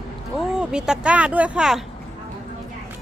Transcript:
โอ้ มีตะกร้าด้วยค่ะ